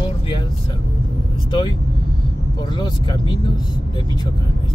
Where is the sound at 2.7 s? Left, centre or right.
Centre.